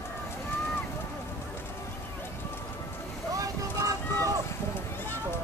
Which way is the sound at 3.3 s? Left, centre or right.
Right.